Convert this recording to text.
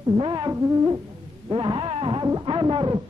ماضي وها القمر.